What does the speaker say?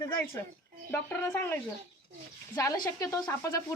जायचं, डॉक्टरना सांगायचं. झालं शक्यतो सापाचा.